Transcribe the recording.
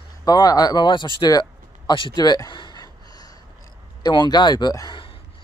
But right, I should do it. I should do it in one go, but.